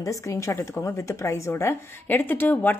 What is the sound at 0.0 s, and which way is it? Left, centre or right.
A woman's voice, left.